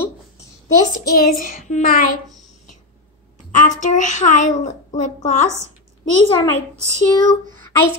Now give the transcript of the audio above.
This is my After High lip gloss. These are my two ice